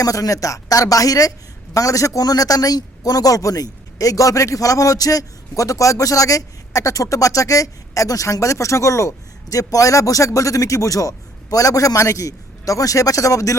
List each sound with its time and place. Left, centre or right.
0.0 s a man's voice: left